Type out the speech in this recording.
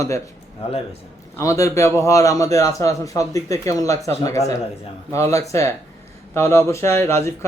ভালো হয়েছে। আমাদের ব্যবহার, আমাদের আচার আচরণ সব দিক থেকে কেমন লাগছে আপনার কাছে? ভালো লাগছে আমার। ভালো লাগছে। তাহলে অবশ্যই রাজীব খান।